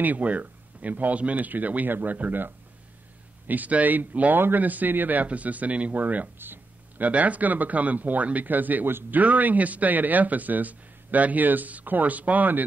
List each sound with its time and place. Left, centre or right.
0.0 s a man's voice: right
6.3 s a sound: right
7.1 s a man's voice: right